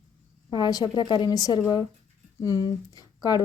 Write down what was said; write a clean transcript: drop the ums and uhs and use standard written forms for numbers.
पहा, अशा प्रकारे मी सर्व काढून.